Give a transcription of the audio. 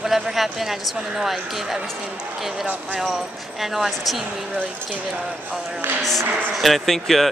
Whatever happened, I just want to know I gave everything, gave it all my all. And I know as a team we really gave it all our alls. And I think